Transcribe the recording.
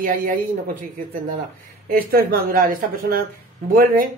ahí, ahí, y no conseguiste nada. Esto es madurar. Esta persona vuelve.